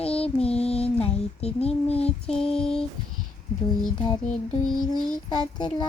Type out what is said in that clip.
মেয়ে নাইতে নেমেছে, দুই ধারে দুই রুই কাতলা।